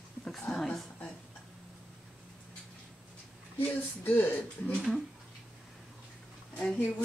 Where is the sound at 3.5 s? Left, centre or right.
Left.